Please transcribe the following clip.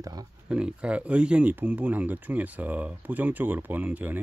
그러니까 의견이 분분한 것 중에서 부정적으로 보는 견해.